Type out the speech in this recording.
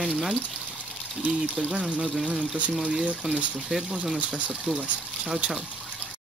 Animal. Y pues bueno, nos vemos en un próximo video con nuestros jerbos o nuestras tortugas. Chao, chao.